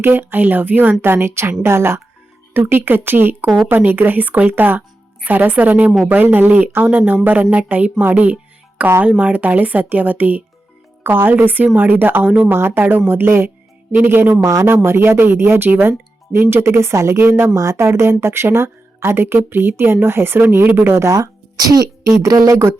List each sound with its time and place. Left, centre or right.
0.0 s a woman's voice: right
14.4 s speech: right
14.7 s a woman's voice: right
21.0 s speech: right
22.1 s speech: right